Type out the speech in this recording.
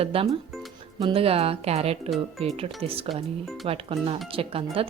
చేద్దామా? ముందుగా carrot, beetroot తీసుకొని వాటికున్న చెక్క అంతా.